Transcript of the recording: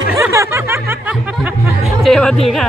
เจ๊สวัสดีค่ะ